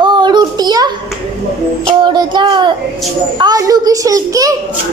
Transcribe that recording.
और रोटियां और आलू के छिलके।